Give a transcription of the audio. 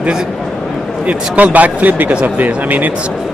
It's called Bakflip because of this. I mean, it's